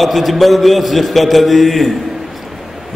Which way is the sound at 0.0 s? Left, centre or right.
Centre.